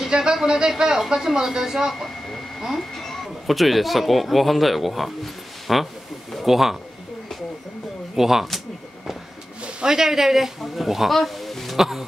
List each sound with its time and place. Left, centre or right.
0.1 s speech: centre
2.9 s speech: centre
8.2 s speech: centre
9.6 s a sound: right
9.8 s speech: centre